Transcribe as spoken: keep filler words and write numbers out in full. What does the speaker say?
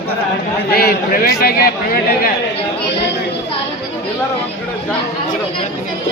Private ಆಗಿ private ಆಗಿ.